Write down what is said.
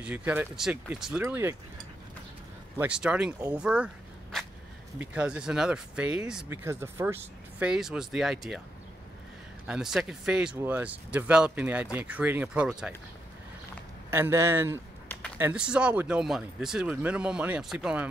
You gotta, it's literally like starting over, because it's another phase, because the first phase was the idea. And the second phase was developing the idea and creating a prototype. And this is all with no money. This is with minimal money. I'm sleeping on my